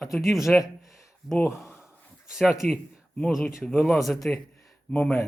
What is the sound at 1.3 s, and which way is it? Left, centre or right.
Speech, left.